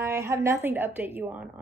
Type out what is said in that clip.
I have nothing to update you on.